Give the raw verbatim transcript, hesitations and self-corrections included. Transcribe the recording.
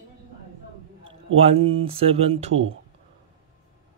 One seven two.